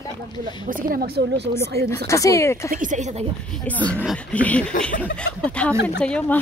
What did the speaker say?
O sige na, mag-solo-solo kayo na sa Kasi isa-isa tayo. What happened sa'yo, ma?